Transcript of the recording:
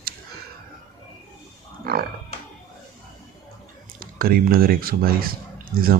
Karimnagar 122, Nizam.